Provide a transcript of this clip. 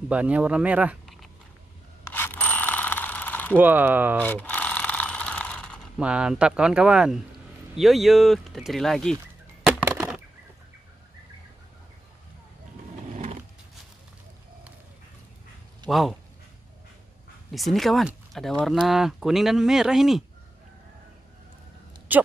Bannya warna merah. Wow. Mantap kawan-kawan. Yo yo, kita cari lagi. Wow. Di sini kawan, ada warna kuning dan merah ini. Cok.